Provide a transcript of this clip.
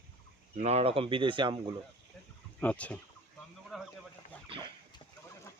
নানা রকম বিদেশি আমগুলো। আচ্ছা।